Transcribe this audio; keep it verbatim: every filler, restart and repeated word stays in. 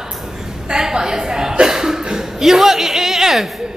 Tell about yourself. You work in A A F.